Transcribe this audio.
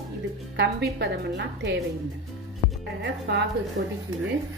இது கம்பி பதமெல்லாம் தேவையில்லை. பாகு கொதிக்குது.